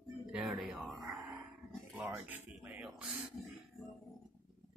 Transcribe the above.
There they are, large females.